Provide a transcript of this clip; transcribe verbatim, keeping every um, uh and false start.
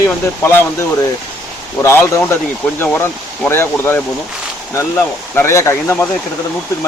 வந்து பலா வந்து ஒரு ஒரு ஆல்ரவுண்டர். நீங்கள் கொஞ்சம் உரம் முறையாக கொடுத்தாலே போதும், நல்லா நிறையா காய். இந்த மாதிரி கிட்டத்தட்ட நூற்றுக்கு.